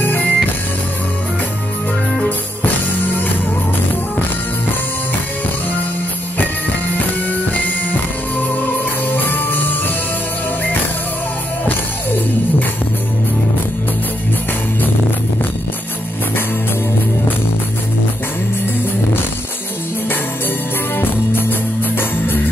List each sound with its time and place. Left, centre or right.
0.0 s music: left
2.2 s music: left
8.5 s music: left
20.9 s music: left